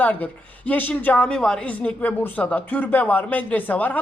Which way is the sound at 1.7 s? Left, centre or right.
Left.